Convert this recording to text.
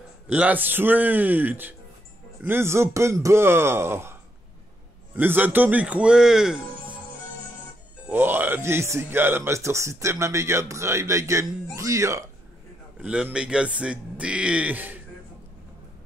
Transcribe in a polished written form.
La Switch, les Open Bar, les Atomic Waves. Oh, la vieille Sega, la Master System, la Mega Drive, la Game Gear, le Mega CD.